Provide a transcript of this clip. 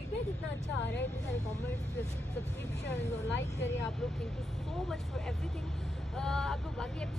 Feedback इतना अच्छा आ रहा है, इतने सारे कमेंट्स, सब्सक्रिप्शन और लाइक करें आप लोग। Thank you so much for everything. आप लोग बाकी।